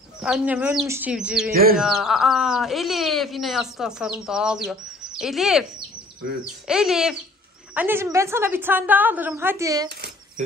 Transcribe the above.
Annem ölmüş civcivin Gel. ya. Aa, Elif yine yastığa sarıldı ağlıyor. Elif. Evet. Elif. Anneciğim ben sana bir tane daha alırım hadi.